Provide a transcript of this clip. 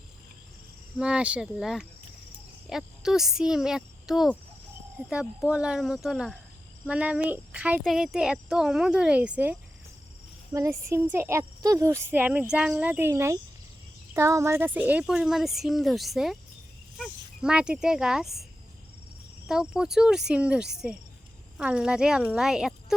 মাশাল্লাহ, এত সিম, এত, এটা বলার মতো না। মানে আমি খাইতে খাইতে এত অমধুর হয়ে গেছে, মানে সিম যে এত ধরছে, আমি জানলা দিই নাই, তাও আমার কাছে এই পরিমাণে সিম ধরছে। মাটিতে গাছ, তাও প্রচুর সিম ধরছে। আল্লাহ রে আল্লাহ, এত।